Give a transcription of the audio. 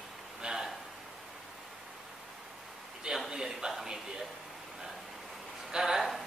Nah, itu yang penting dipahami itu ya. Nah, sekarang.